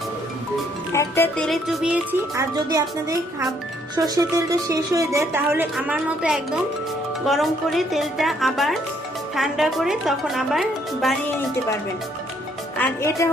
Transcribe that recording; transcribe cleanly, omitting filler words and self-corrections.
একটা তেলে চুবিয়েছি। আর যদি আপনাদের সর্ষের তেলটা শেষ হয়ে যায় তাহলে আমার মতো একদম গরম করে তেলটা আবার ঠান্ডা করে তখন আবার বানিয়ে নিতে পারবেন। আর এটা।